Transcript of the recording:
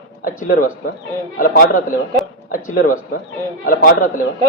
అది చిల్లర వస్తువా? అలా పాట రాతలేవా? అది చిల్లర వస్తువా? అలా పాట రాతలేవా?